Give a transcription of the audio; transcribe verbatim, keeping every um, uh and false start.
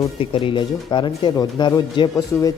જરૂરથી કરી લેજો, કારણ કે રોજના રોજ જે પશુ વેચ.